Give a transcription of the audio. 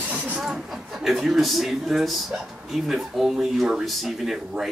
If you receive this, even if only you are receiving it right